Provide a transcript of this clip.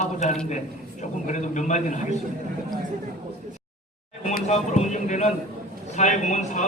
하고자 하는데 조금 그래도 몇 마디는 하겠습니다. 사회공헌 사업으로 운영되는 사회공헌 사업.